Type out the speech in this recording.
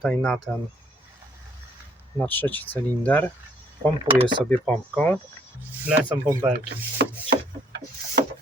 Tutaj na trzeci cylinder. Pompuję sobie pompką. Lecą bąbelki.